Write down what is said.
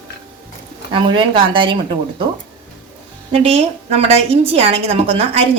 മുഴുവൻ കാന്താരിയും ഇട്ട് കൊടുത്തു. എന്നിട്ട് ഈ നമ്മുടെ ഇഞ്ചിയാണെങ്കിൽ നമുക്കൊന്ന്.